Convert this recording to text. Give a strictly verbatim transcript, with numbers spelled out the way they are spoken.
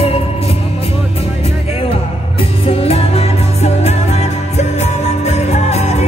Selamat, selamat, selamat berhari.